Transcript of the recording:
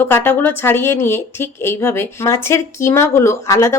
তো কাঁটাগুলো ছাড়িয়ে নিয়ে ঠিক এইভাবে মাছের কিমাগুলো আলাদা।